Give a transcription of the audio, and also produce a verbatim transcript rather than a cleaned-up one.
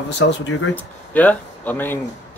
Ourselves, would you agree? Yeah, I mean,